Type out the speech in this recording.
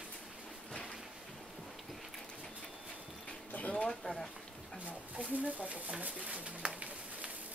食べ終わったらコーヒーメーカーとか持ってきても。